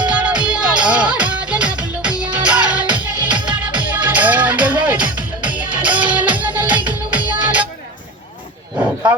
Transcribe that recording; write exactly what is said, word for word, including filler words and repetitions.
ఉయ్యాలో, రాజన్న గుళ్ళు ఉయ్యాలో. ఏ, అంజలి. నల్ల నల్ల గుళ్ళు ఉయ్యాలో.